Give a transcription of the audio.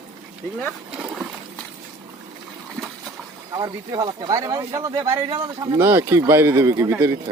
ঠিক না? আবার ভিতরে ভালো বাইরে বাইরে ইজালা দে, বাইরে ইজালা দে সামনে। না, কি বাইরে দেবে, কি ভিতরেই থাক।